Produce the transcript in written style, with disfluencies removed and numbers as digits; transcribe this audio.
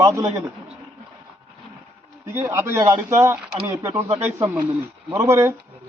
बाजूला गेले. ठीक आहे. आता या गाडीचा आणि पेट्रोलचा काहीच संबंध नाही, बरोबर आहे?